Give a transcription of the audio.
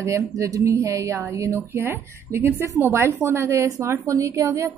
गए, रेडमी है या ये नोकिया है, लेकिन सिर्फ मोबाइल फ़ोन आ गया, स्मार्टफोन, ये क्या हो गया?